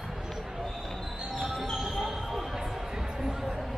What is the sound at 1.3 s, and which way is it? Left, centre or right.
Basketball bounce, centre.